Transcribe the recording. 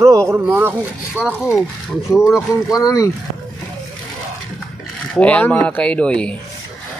Bro, ako mo na akong kuan ako. Ang suon akong kuan ani. Ayan mga kaidoy.